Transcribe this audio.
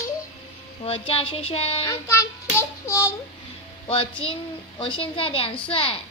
我叫轩轩。我现在2岁。